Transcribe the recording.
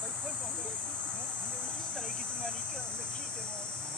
ポンポンで、行ったら行き詰まり、聞いても。